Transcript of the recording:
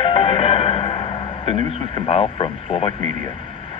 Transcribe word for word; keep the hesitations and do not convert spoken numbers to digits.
The news was compiled from Slovak Media.